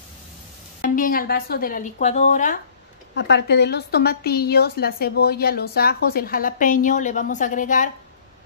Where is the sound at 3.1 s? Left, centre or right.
Left.